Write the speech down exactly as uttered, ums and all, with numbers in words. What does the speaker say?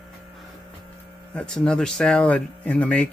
That's another salad in the making.